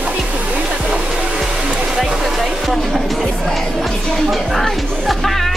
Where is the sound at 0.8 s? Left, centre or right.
Centre.